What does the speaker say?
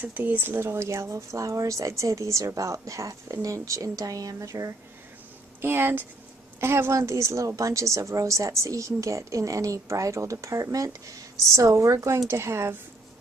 Of these little yellow flowers, I'd say these are about half an inch in diameter. And I have one of these little bunches of rosettes that you can get in any bridal department. So we're going to have